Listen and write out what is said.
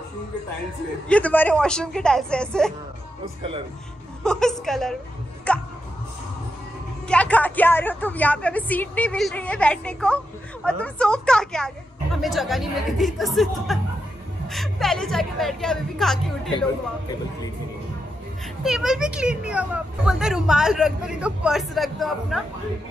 के टाइल्स है। ये तुम्हारे वॉशरूम के टाइल्स है ऐसे। उस कलर। उस कलर का। क्या खा के आ रहे हो तुम? यहाँ पे हमें सीट नहीं मिल रही है बैठने को और तुम सोप खा के आ गए। हमें जगह नहीं मिली थी तो सीधा पहले जाके बैठ गए। अभी भी खा के उठे लोग वहाँ पे। टेबल क्लीन नहीं। टेबल भी क्लीन नहीं हुआ वहाँ पे। बोलते रुमाल रख दो, नहीं तो पर्स रख दो अपना।